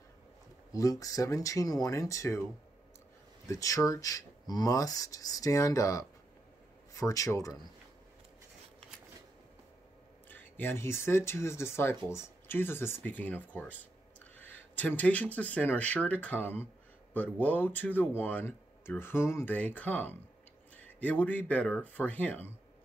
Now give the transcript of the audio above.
Luke 17:1 and 2. The church must stand up for children. And he said to his disciples, Jesus is speaking, of course, temptations to sin are sure to come, but woe to the one through whom they come. It would be better for him